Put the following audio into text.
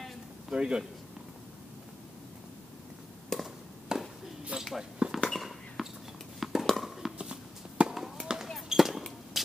Very good. Love play.